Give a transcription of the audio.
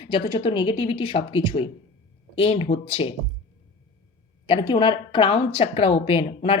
যত যত নেগেটিভিটি সব কিছুই এন্ড হচ্ছে। কেন কি ওনার ক্রাউন চাকরা ওপেন, ওনার।